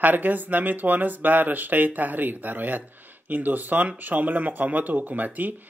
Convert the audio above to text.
هرگز نمی‌توانست به رشته تحریر درآید. این دوستان شامل مقامات حکومتی.